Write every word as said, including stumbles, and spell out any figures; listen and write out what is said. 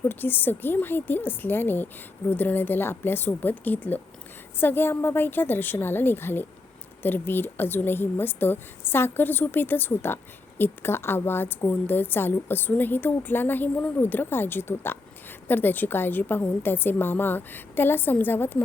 पुढची सगळी माहिती असल्याने रुद्रने त्याला आपल्यासोबत घेतलं. सगळे अंबाबाईच्या दर्शनाला निघाले. तर वीर अजूनही मस्त साखर झोपेतच होता. इतका आवाज गोंधळ चालू असूनही तो उठला नाही म्हणून रुद्र काळजीत होता. तर त्याची काळजी पाहून त्याचे मामा त्याला समजावत.